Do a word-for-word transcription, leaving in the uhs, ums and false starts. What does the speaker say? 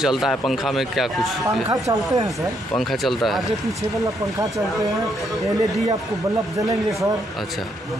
चलता है पंखा में क्या कुछ? पंखा चलते हैं सर। पंखा चलता है, आगे पीछे वाला पंखा चलते हैं, L E D आपको बल्ब जलेंगे सर। अच्छा।